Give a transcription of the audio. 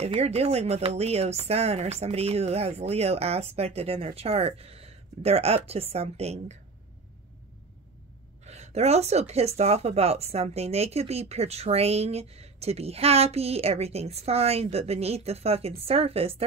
If you're dealing with a Leo sun or somebody who has Leo aspected in their chart, they're up to something. They're also pissed off about something. They could be portraying to be happy, everything's fine, but beneath the fucking surface,